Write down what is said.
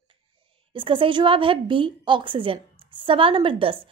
इसका सही जवाब है बी ऑक्सीजन। सवाल नंबर 10।